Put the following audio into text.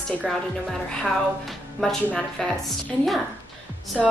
Stay grounded no matter how much you manifest. And yeah, so.